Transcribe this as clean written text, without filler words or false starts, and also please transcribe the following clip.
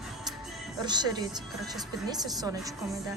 Розширюється, коротше, спідниця з сонечком іде.